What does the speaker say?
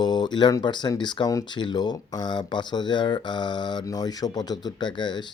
11% discount ছিল, ৫,৯৭৫ টাকা।